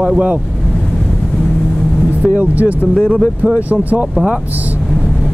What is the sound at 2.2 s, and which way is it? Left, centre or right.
Speech, right.